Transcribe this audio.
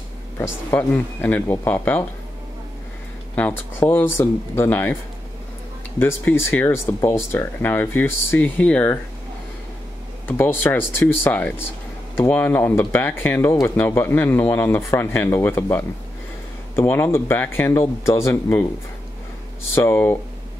Press the button and it will pop out. Now to close the knife, this piece here is the bolster. Now if you see here, the bolster has two sides. The one on the back handle with no button and the one on the front handle with a button. The one on the back handle doesn't move. So